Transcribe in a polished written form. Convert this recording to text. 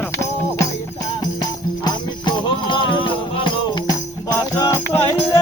হইতাম না। আমি তোমার ভালো বাসা পাইলে।